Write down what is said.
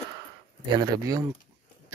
Dendrobium.